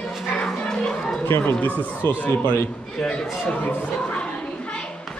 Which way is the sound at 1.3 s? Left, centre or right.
Left.